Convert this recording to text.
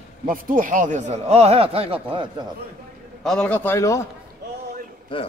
مفتوح هذا يا زلمة. هات هاي غطا، هات ذهب. هذا الغطا له؟ هات.